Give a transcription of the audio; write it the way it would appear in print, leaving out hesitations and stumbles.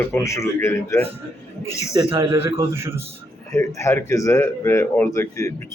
Konuşuruz gelince. Küçük detayları konuşuruz. Herkese ve oradaki bütün